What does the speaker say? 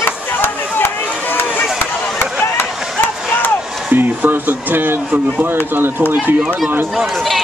Be 1st and 10 from the Pirates on the 22-yard line.